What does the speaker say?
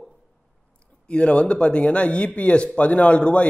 இதில் வந்து பார்த்தீங்கன்னா இபிஎஸ் 14 ரூபாய்.